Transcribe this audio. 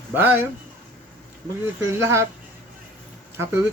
Bye! Mag-ingat kayong lahat. Happy weekend.